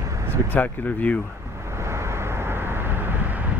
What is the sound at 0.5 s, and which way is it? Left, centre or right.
Speech, left.